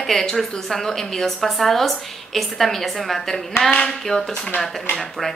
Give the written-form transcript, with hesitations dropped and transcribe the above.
Que de hecho lo estuve usando en videos pasados. Este también ya se me va a terminar. ¿Qué otro se me va a terminar por aquí?